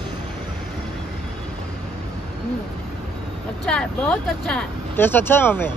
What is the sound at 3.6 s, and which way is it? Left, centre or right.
Speech, centre.